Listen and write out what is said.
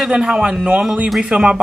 Than how I normally refill my